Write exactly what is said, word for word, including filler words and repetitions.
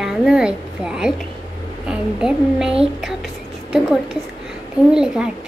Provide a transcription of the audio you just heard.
എന്ന് വെച്ചാൽ എന്റെ മേക്കപ്പ് സെറ്റ് കുറച്ച് സാധനങ്ങൾ.